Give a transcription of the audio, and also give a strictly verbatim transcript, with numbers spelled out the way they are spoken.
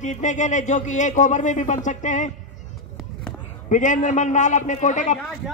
जीतने के लिए, जो कि एक ओवर में भी बन सकते हैं। विजेंद्र मनराल अपने कोटे का।